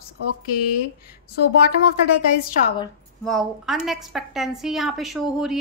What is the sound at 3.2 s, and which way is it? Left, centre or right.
A woman's voice, centre.